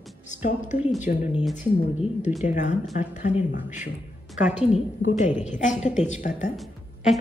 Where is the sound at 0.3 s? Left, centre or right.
Left.